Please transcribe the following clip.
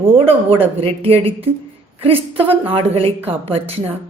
ஓட ஓட விரட்டியடித்து கிறிஸ்தவ நாடுகளை காப்பாற்றினார்.